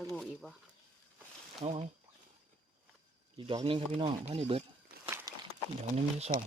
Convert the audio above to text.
ละโงกอีกบ่ เอา อีกดอกหนึงครับพี่น้องพันนี่เบิด อีกดอกหนึงที่สอง